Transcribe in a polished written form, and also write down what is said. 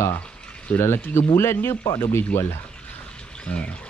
So dalam 3 bulan je pak dah boleh jual lah.